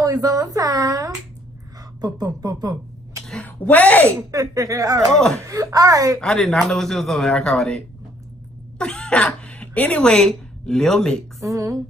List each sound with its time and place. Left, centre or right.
0.0 s speech: right
2.0 s speech: right
3.4 s speech: left
4.3 s speech: right
5.1 s a woman's voice: centre
5.5 s speech: right
6.2 s speech: centre
8.7 s cat: centre
10.0 s a woman's voice: centre
11.4 s a sound: right